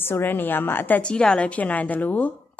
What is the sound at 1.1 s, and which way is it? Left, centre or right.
A woman's voice, centre.